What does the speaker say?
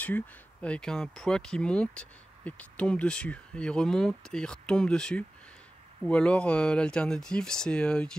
Avec un poids qui monte et qui tombe dessus. Et il remonte et il retombe dessus. Ou alors l'alternative, c'est